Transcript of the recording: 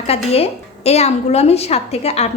ঢাকা দিয়ে এই আমগুলো আমি 7 থেকে 8